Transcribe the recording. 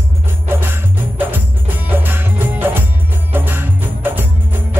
(no speech)